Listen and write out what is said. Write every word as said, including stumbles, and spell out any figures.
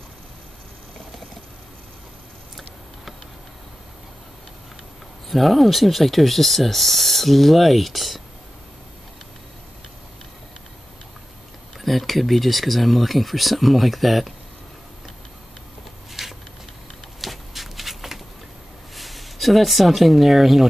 You know, it almost seems like there's just a slight, but that could be just because I'm looking for something like that. So that's something there, you know,